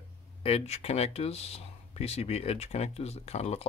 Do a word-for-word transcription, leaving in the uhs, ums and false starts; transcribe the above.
Edge connectors, P C B edge connectors that kind of look